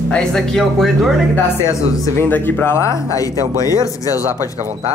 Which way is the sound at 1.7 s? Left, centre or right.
Left.